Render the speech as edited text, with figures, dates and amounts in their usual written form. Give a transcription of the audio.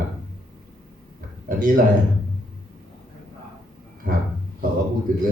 อันนี้อะไร ครับเขาก็พูดถึงเรื่อง